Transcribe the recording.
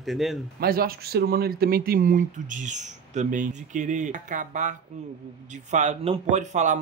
Entendendo? Mas eu acho que o ser humano ele também tem muito disso também, de querer acabar com, não pode falar.